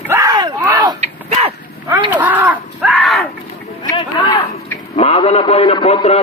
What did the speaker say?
మాదనపోయిన Poturaju.